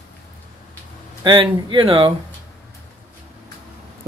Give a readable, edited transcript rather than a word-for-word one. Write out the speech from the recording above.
And, you know,